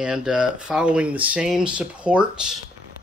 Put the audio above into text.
And following the same supports.